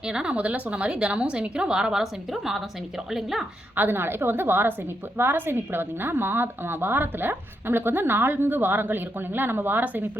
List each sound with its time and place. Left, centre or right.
0.0 s a woman's voice: centre
3.8 s a woman's voice: right